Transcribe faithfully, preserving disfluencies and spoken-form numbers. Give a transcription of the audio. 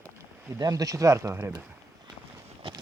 Йдемо до четвертого грибика.